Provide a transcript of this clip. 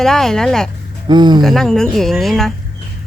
ได้แล้วแหละ ก็นั่งนึกอยู่อย่างนี้นะ